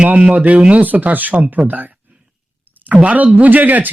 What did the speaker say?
মোহাম্মদ ইউনূস ও তার সম্প্রদায়। ভারত বুঝে গেছে।